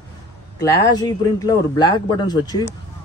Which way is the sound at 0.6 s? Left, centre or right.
Centre.